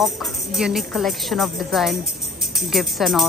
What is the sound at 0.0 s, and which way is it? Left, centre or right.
A woman's voice, centre.